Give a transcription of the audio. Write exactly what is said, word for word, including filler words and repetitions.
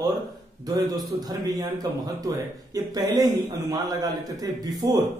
और जो है दोस्तों धर्म विज्ञान का महत्व है, ये पहले ही अनुमान लगा लेते थे बिफोर।